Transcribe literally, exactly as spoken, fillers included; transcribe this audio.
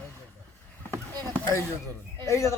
এই যে ধরুন। এই যে।